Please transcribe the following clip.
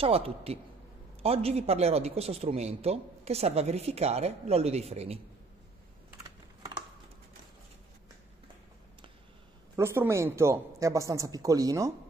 Ciao a tutti, oggi vi parlerò di questo strumento che serve a verificare l'olio dei freni. Lo strumento è abbastanza piccolino.